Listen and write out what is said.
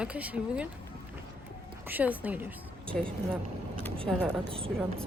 Arkadaşlar, bugün Kuşadası'na gidiyoruz. Şimdi bir şeyler atıştırıyorum.